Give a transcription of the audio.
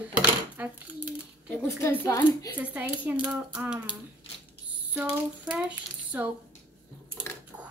Aquí. ¿Te gusta el pan? Se está diciendo so fresh, so.